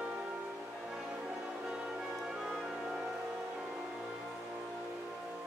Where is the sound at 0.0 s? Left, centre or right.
Centre.